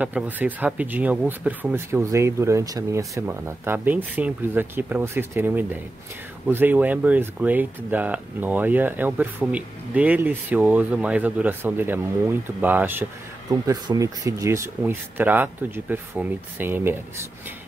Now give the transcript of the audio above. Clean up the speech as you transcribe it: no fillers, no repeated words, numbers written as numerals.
Para vocês rapidinho alguns perfumes que eu usei durante a minha semana, tá? Bem simples aqui para vocês terem uma ideia. Usei o Amber is Great da Noya, é um perfume delicioso, mas a duração dele é muito baixa para um perfume que se diz um extrato de perfume de 100 ml.